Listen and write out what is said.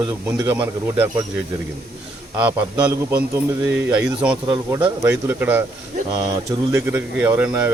ముందుగా మనకు రోడ్డు ఏర్పాటు చేయడం జరిగింది. ఆ 14, 19 5 సంవత్సరాలు కూడా రైతులు ఇక్కడ చెరువుల దగ్గరికి ఎవరైనా.